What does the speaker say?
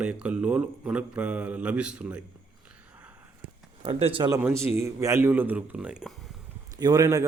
యొక్క లోలు మనకు లభిస్తున్నాయి. అంటే చాలా మంచి వాల్యూలో దొరుకుతున్నాయి. ఎవరైనా.